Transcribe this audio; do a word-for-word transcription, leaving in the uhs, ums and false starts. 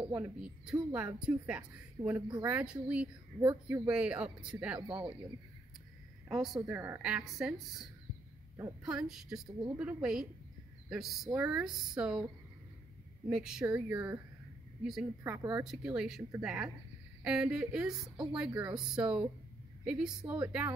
Want to be too loud, too fast. You want to gradually work your way up to that volume. Also, there are accents. Don't punch, just a little bit of weight. There's slurs, so make sure you're using the proper articulation for that. And it is allegro, so maybe slow it down.